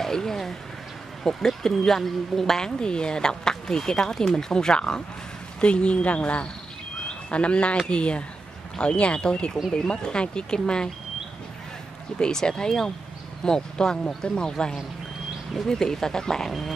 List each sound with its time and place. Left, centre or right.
0.0 s speech: centre
2.8 s speech: left
12.2 s speech: centre
16.4 s a sound: centre